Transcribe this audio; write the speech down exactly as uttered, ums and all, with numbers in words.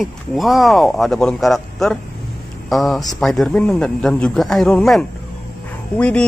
Wow, ada balon karakter uh, Spider-Man dan, dan juga Iron Man. Widih.